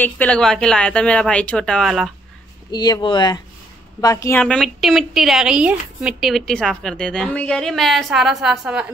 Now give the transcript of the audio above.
एक पे लगवा के लाया था मेरा भाई छोटा वाला, ये वो है। बाकी यहाँ पे मिट्टी मिट्टी रह गई है, मिट्टी विट्टी साफ कर देते हैं। मम्मी कह रही है मैं सारा साफ सामान।